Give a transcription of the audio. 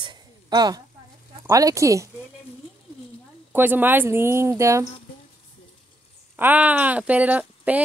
Ó, olha aqui. Coisa mais linda. Ah, Pereira.